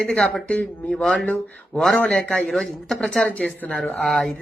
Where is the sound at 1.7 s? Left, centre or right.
Centre.